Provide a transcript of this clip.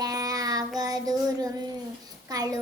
அகதுறும்.